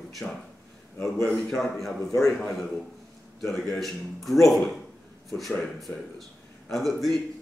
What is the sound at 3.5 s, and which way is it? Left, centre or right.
A man's voice, centre.